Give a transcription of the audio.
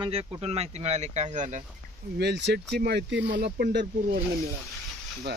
म्हणजे कुठून माहिती मिळाली, काय झालं? वेलसेटची माहिती मला पंढरपूरवरनं मिळाली. बर.